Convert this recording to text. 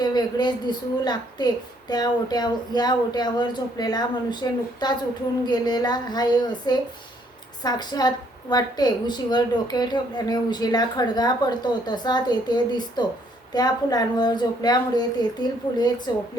वेगळेच दिसू लागते. या ओट्यावर झोपलेला मनुष्य नुकताच उठून गेलेला आहे असे साक्षात वाटते. उशीवर डोके ठेवल्याने उशीला खळगा पडतो तसा तेथे दिसतो. त्या फुलांवर झोपल्यामुळे तेथील फुले.